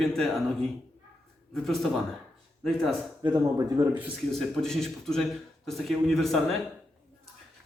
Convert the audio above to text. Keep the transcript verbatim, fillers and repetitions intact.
A nogi wyprostowane. No i teraz wiadomo, będziemy robić wszystkie sobie po dziesięć powtórzeń. To jest takie uniwersalne.